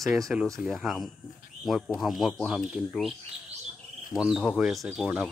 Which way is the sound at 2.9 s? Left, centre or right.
Centre.